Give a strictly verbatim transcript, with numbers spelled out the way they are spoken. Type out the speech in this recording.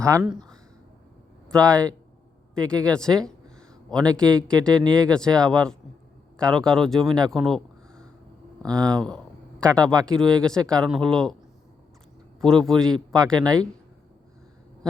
ধান প্রায় পেকে গেছে, অনেকেই কেটে নিয়ে গেছে, আবার কারো কারো জমিন এখনও কাটা বাকি রয়ে গেছে, কারণ হলো পুরোপুরি পাকে নাই।